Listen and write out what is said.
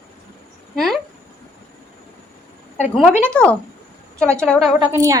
হুম, আরে ঘুমাবি না তো? চলো চলো, ওটাকে নিয়ে আয়।